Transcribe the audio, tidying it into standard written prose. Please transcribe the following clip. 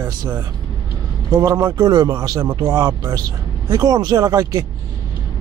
Tuo on varmaan kylmä asema tuo ABC. Eikö on siellä kaikki?